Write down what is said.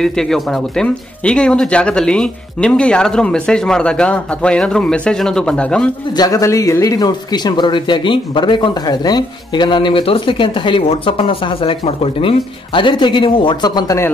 ರೀತಿಯಾಗಿ ಓಪನ್ ಆಗುತ್ತೆ. ಈಗ ಈ ಒಂದು ಜಾಗದಲ್ಲಿ ನಿಮ್ಗೆ ಯಾರಾದ್ರೂ ಮೆಸೇಜ್ ಮಾಡಿದಾಗ ಅಥವಾ ಏನಾದ್ರೂ ಮೆಸೇಜ್ ಅನ್ನೋದು ಬಂದಾಗ ಒಂದು ಜಾಗದಲ್ಲಿ LED notification ಬರೋ ರೀತಿಯಾಗಿ ಬರಬೇಕು ಅಂತ ಹೇಳಿದ್ರೆ, ಈಗ ನಾನು ನಿಮ್ಗೆ ತೋರಿಸ್ಲಿಕ್ಕೆ ಅಂತ ಹೇಳಿ ವಾಟ್ಸಪ್ ಅನ್ನ ಸಹ ಸೆಲೆಕ್ಟ್ ಮಾಡ್ಕೊಳ್ತೀನಿ. ಅದೇ ರೀತಿಯಾಗಿ ನೀವು ವಾಟ್ಸಪ್ ಅಂತಾನೆ.